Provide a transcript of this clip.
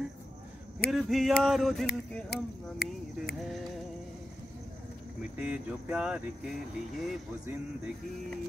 फिर भी यारो दिल के हम अमीर हैं। मिटे जो प्यार के लिए वो जिंदगी।